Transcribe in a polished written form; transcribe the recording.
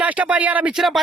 నష్టపరిహారం ఇచ్చిన.